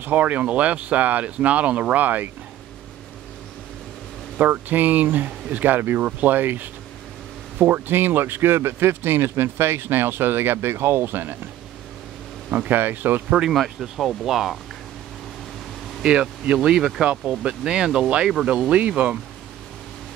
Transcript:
Hardy on the left side, it's not on the right. 13 has got to be replaced. 14 looks good, but 15 has been faced now, so they got big holes in it. Okay, so it's pretty much this whole block. If you leave a couple, but then the labor to leave them